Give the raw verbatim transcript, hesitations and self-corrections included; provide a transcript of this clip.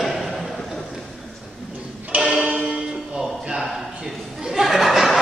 Oh, God, you're kidding.